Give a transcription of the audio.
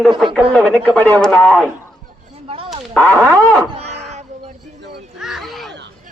సెకండ్లు వెనుకబడి ఉన్నాయి. ఆహా.